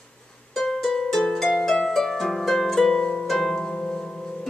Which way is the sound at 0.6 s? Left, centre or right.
Centre.